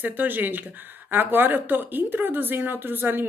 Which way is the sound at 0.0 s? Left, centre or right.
Right.